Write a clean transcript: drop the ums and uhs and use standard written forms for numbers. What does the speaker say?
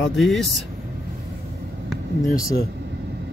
These. And there's a